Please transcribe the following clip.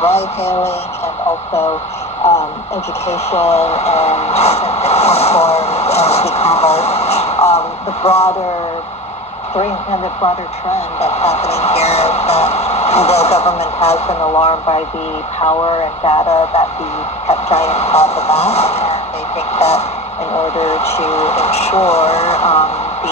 Ride hailing and also education and fintech platforms and e-commerce. The broader trend that's happening here is that the government has been alarmed by the power and data that these tech giants have amassed, and they think that in order to ensure the